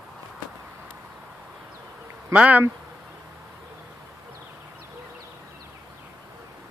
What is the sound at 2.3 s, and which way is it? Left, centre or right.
Insect, centre.